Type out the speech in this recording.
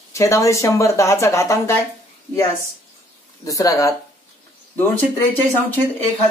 छेदामध्ये 100, 10चा घातांक काय? यस, दुसरा घात. 243 अंश छेद 1000.